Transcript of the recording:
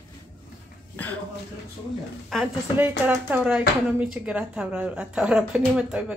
አንተ ስለ heater አታውራ፣ ኢኮኖሚ ችግር አታውራብን። የመጣው።